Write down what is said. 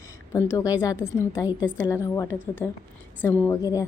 पण तो काही जातच नव्हता, इथंच त्याला राहू वाटत होतं. समूह वगैरे.